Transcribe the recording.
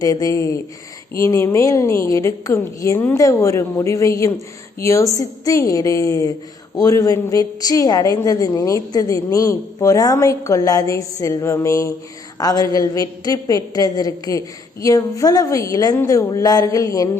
இனிமேல் நீ எடுக்கும் எந்த ஒரு முடிவையும் யோசித்து எடு. ஒருவன் வெற்றி அடைந்தது நினைத்தது நீ பொறாமை கொள்ளாதே செல்வமே. அவர்கள் வெற்றி பெற்றதற்கு எவ்வளவு இழந்து உள்ளார்கள்.